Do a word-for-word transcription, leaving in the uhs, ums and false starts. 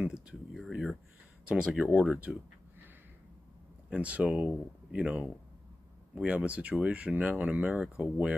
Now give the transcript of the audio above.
To. You're, you're, it's almost like you're ordered to. And so, you know, we have a situation now in America where